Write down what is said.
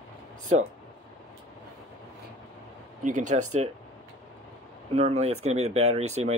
So you can test it. Normally it's going to be the battery, so you might